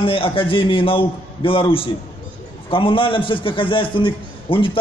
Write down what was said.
Академии наук Беларуси. В коммунальном сельскохозяйственных